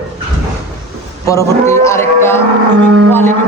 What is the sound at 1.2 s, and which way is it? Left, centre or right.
Speech, centre.